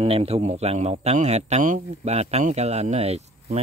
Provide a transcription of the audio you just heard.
Anh em thu một lần 1 tấn, 2 tấn, 3 tấn trở lên này.